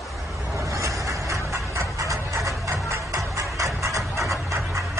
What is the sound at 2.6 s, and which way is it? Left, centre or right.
Music, right.